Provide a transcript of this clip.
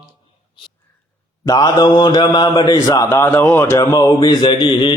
Sāsavaṃ dhammaṃ paṭicca sāsavo dhammo uppajjati.